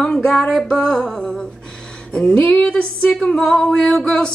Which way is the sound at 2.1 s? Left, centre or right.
Left.